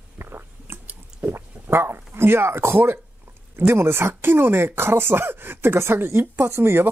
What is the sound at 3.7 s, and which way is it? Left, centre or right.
A woman's voice, right.